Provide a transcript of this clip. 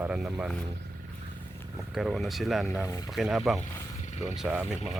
Para naman magkaroon na sila ng pakinabang doon sa aming mga.